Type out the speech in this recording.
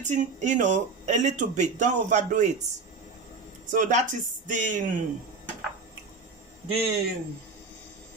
A little bit, don't overdo it. So that is the.